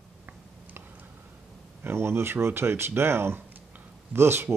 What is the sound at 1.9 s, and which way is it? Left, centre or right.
Speech, right.